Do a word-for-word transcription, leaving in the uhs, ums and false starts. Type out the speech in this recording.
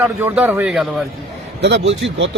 আরো জোরদার হয়ে গেল আর কি। দাদা, বলছি গত।